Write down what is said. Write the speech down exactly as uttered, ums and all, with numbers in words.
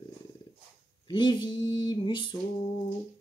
Lévi, Musso.